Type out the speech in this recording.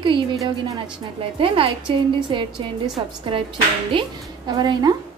ఈ వీడియో గిన నచ్చినట్లయితే లైక్ చేయండి, షేర్ చేయండి, సబ్స్క్రైబ్ చేయండి. ఎవరైనా.